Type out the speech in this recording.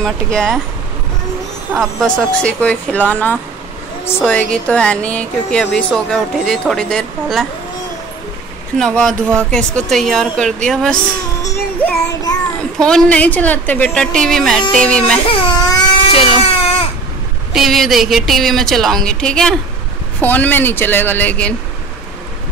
मट गया है। अब बस अक्सी को ही खिलाना, सोएगी तो है नहीं है क्योंकि अभी सो के उठी थी थोड़ी देर पहले। नवा धुआ के इसको तैयार कर दिया बस। फोन नहीं चलाते बेटा, टीवी में चलो टीवी देखिए, टीवी में चलाऊंगी ठीक है, फोन में नहीं चलेगा लेकिन।